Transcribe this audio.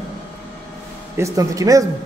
Esse tanto aqui mesmo?